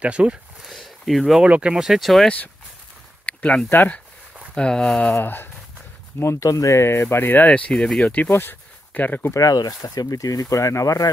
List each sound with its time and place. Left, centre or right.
0.0 s speech: centre
0.6 s a sound: centre
1.4 s speech: centre
1.8 s speech: centre
2.2 s speech: left
3.3 s a sound: left
4.6 s speech: centre
5.2 s speech: left
6.4 s speech: left
6.8 s speech: left
7.7 s speech: centre
8.3 s speech: left
9.3 s speech: left